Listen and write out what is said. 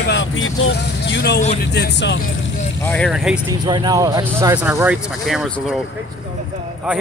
About people, you know when it did something. Out here in Hastings right now, exercising our rights. My camera's a little. Out